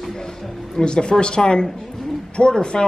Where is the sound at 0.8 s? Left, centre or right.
Left.